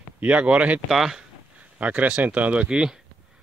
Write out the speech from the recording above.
E agora a gente está acrescentando aqui.